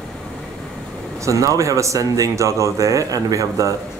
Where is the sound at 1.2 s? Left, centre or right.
Right.